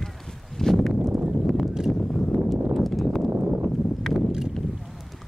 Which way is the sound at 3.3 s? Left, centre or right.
Right.